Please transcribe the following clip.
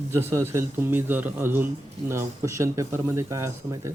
जसं असेल, तुम्ही जर अजून क्वेश्चन पेपरमध्ये काय असतं माहिती आहे?